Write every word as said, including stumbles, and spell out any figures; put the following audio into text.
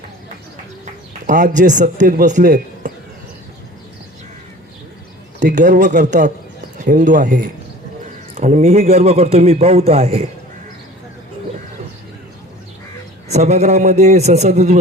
आज जे सत्तेत बसलेत ते गर्व करतात हिंदू आहे आणि मीही गर्व करतो मी बौद्ध आहे. सभागृहामध्ये, संसदेत.